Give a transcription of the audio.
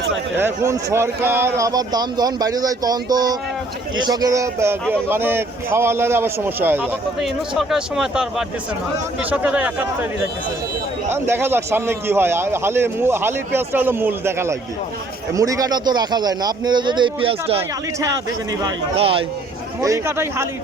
এখন সরকার আবার দাম যখন বাইরে যায় তখন তো কৃষকের মানে খাওয়া লারে আবার সমস্যা হয়ে যায়। আপাতত ইনু সরকারের সময় তার বাড়তেছে না, কৃষকেরা একাত্তর রাখতেছে। এখন দেখা যাক সামনে কি হয়। আর হালির পেঁয়াজটা হলো মূল দেখা লাগবে, মুড়ি কাটা তো রাখা যায় না। আপনারা যদি এই পেঁয়াজটা হালি ঠেয়া দেবেনি ভাই, তাই মুড়ি কাটাই হালি।